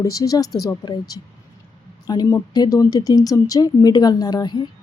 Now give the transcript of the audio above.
थोडीशी जास्तच वापरायची. आणि मोठे 2 ते 3 चमचे मीठ घालणार आहे.